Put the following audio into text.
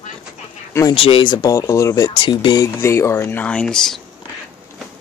My J's a bolt a little bit too big. They are 9s.